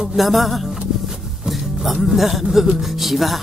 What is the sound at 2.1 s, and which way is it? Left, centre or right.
Music, centre.